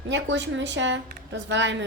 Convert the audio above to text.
Nie kłóćmy się, rozwalajmy.